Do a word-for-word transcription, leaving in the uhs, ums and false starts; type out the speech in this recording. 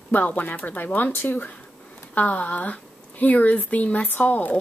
Well, whenever they want to. Uh, here is the mess hall.